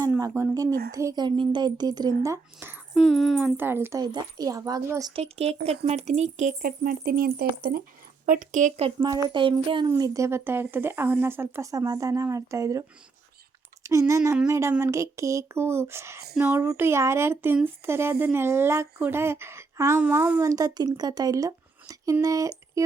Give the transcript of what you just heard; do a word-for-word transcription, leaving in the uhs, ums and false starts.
ನನ್ನ ಮಗನಿಗೆ ನಿದ್ದೆಗಣ್ಣಿಂದ ಇದ್ದಿದ್ದರಿಂದ ಹ್ಞೂ ಹ್ಞೂ ಅಂತ ಅಳ್ತಾ ಇದ್ದ. ಯಾವಾಗಲೂ ಅಷ್ಟೇ, ಕೇಕ್ ಕಟ್ ಮಾಡ್ತೀನಿ, ಕೇಕ್ ಕಟ್ ಮಾಡ್ತೀನಿ ಅಂತ ಇರ್ತಾನೆ. But cake cut ಮಾಡೋ ಟೈಮ್ಗೆ ಅವ್ನಿಗೆ ನಿದ್ದೆ ಬರ್ತಾ ಇರ್ತದೆ. ಅವನ್ನ ಸ್ವಲ್ಪ ಸಮಾಧಾನ ಮಾಡ್ತಾಯಿದ್ರು. ಇನ್ನು ನಮ್ಮ ಮೇಡಮ್ಮನಿಗೆ ಕೇಕು ನೋಡ್ಬಿಟ್ಟು ಯಾರ್ಯಾರು ತಿನ್ನಿಸ್ತಾರೆ ಅದನ್ನೆಲ್ಲ ಕೂಡ ಹಾಂ ಮಾಮ್ ಅಂತ ತಿನ್ಕೋತಾ ಇದ್ಲು. ಇನ್ನು.